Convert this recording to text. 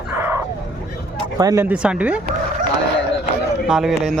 Final ఎంత ఇస్తా అంటే? 4,500.